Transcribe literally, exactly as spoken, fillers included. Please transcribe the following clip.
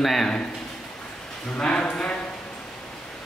Nè. Luna, Luna.